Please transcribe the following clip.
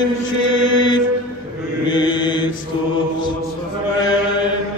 Christus.